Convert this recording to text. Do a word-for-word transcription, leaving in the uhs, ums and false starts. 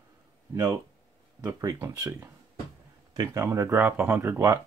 Note the frequency. I think I'm gonna drop a hundred watt.